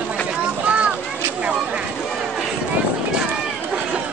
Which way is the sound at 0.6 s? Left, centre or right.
Right.